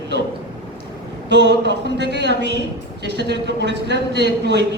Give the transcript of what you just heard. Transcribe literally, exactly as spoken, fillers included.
লোক। তো তখন থেকেই আমি চেষ্টা চরিত্র করেছিলাম যে একটু ওই।